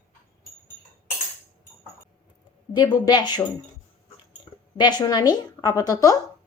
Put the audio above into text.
দেব বেসন। বেসন আমি আপাতত।